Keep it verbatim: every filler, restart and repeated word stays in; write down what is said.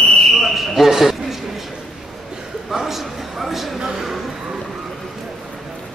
Десять. Повыше, повыше.